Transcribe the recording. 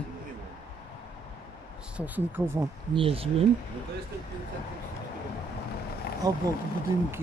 Stosunkowo niezłym. Obok budynki.